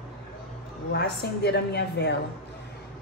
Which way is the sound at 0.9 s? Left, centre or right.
Left.